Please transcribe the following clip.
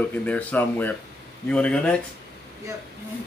In there somewhere. You want to go next? Yep.